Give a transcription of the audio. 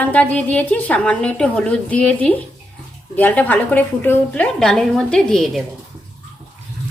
লঙ্কা দিয়ে দিয়েছি, সামান্য একটু হলুদ দিয়ে দিই। ডালটা ভালো করে ফুটে উঠলে ডালের মধ্যে দিয়ে দেব।